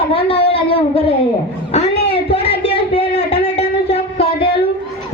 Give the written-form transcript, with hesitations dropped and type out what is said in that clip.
ગાંડા વેળા જેવું કરે છે. અને થોડા દિવસ પહેલા ટમેટાનું શાક ખાધેલું.